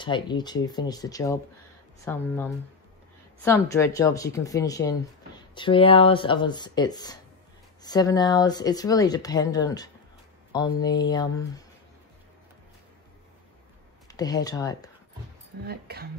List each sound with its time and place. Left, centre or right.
0.0 s speech: centre
14.0 s speech: centre
15.6 s speech: right